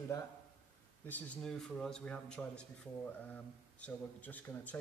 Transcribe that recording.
That. This is new for us, we haven't tried this before, so we're just going to take